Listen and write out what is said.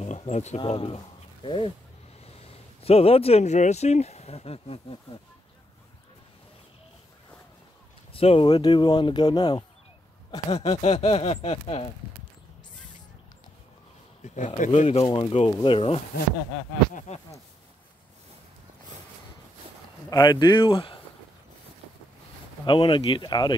That's the probably. Okay. So that's interesting. So where do we want to go now? I really don't want to go over there, huh? I do. I want to get out of